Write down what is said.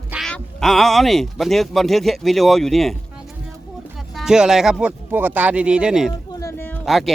เอานี่ บันทึกวิดีโออยู่นี่ ชื่ออะไรครับ พูดกับตาดีๆ ด้วยนี่ พูดเร็วๆ ตาแก่